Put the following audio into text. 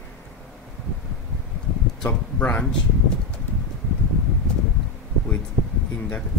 Top branch with index.